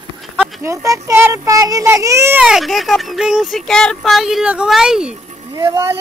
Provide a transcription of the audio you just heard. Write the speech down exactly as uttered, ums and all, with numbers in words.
यूं तो कैर पागी लगी है, आगे कपलिंग से कैर पागी लगवाई। ये वाली।